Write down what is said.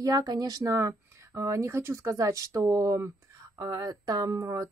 Я, конечно, не хочу сказать, что там